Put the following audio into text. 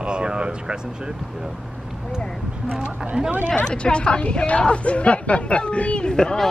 See how it's crescent shaped? Yeah. Where? No, no one knows what you're talking about. They're just the leaves. No.